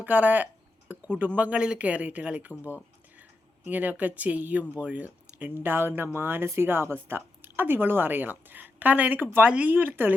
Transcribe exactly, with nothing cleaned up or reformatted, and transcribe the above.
ആൾക്കാരെ കുടുംബങ്ങളിൽ കയറിയിട്ട് കളിക്കുമ്പോൾ, ഇങ്ങനെയൊക്കെ ചെയ്യുമ്പോൾ ഉണ്ടാകുന്ന മാനസികാവസ്ഥ അതിവളും അറിയണം. കാരണം എനിക്ക് വലിയൊരു തെളിവ്.